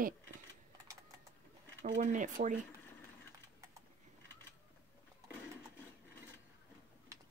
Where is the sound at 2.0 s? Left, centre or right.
Right.